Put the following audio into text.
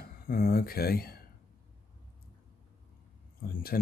Oh, okay. I intend.